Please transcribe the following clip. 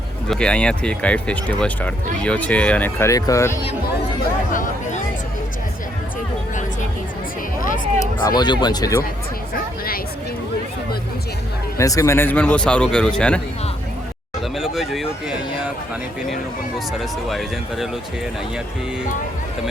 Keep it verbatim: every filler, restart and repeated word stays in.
જો કે અહીંયાથી kite festival start થઈ ગયો છે અને ખરેખર અહીંયા બહુ જ બધું ખાવા પીવાનું છે, બહુ જાત જાતનું છે. ઢોકળા છે, પીઝા છે, આઈસ્ક્રીમ. આ બાજુ પણ છે જો. છે અને આઈસ્ક્રીમ, ગુલ્ફી બધું જ અહીંયા મળી મીન્સ કે મેનેજમેન્ટ બહુ સારું કર્યું છે, ને? હા. તો તમે લોકોએ જોયું કે અહીંયા ખાણીપીણીનું પણ બહુ સરસ એવું આયોજન કરેલું છે અને અહીંયાથી તમે.